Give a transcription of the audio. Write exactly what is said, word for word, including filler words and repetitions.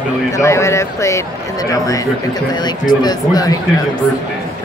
Then I would have played in the drumline because I liked those flowing drums.